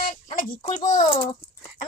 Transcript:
আমরা গিক খুলবো।